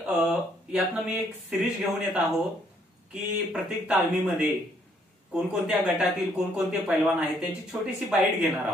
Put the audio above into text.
यातनं मी एक सिरीज घेऊन येत आहोत की प्रत्येक तालमीमध्ये कोणकोणत्या गटातील कोणकोणते पैलवान आहेत त्यांची छोटीशी बाईट घेणार आहोत.